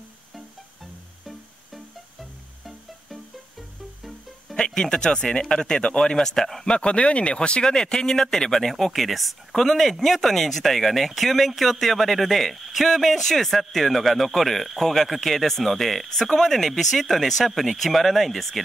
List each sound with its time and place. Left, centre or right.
1.2 s music: centre
4.6 s speech: centre
6.1 s speech: centre
6.6 s speech: left; by 18.6 s centre